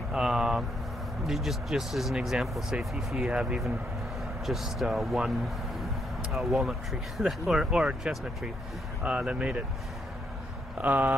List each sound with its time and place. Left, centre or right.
0.1 s speech: centre
3.3 s speech: centre
4.5 s speech: centre
6.3 s speech: centre
10.8 s speech: right